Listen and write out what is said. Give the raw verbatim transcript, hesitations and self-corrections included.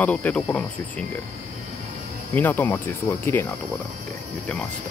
戸ってところの出身で、港町ですごい綺麗なとこだって言ってました。